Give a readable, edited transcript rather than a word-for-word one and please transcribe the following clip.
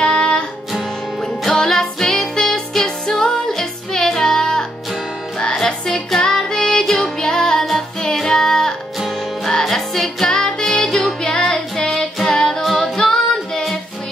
Cuento las veces que el sol espera para secar de lluvia la acera, para secar de lluvia el tejado. ¿Dónde fui?